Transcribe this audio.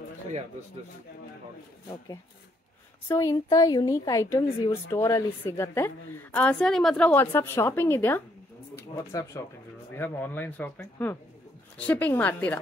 So yeah, this. Okay, so ಇಂಥ unique items ಇವ್ರ ಸ್ಟೋರಲ್ಲಿ ಸಿಗತ್ತೆ. ಸರ್, ನಿಮ್ಮ ಹತ್ರ ವಾಟ್ಸಪ್ ಶಾಪಿಂಗ್ ಇದೆಯಾ? WhatsApp shopping. We have online shopping. Shipping ಮಾಡ್ತೀರಾ?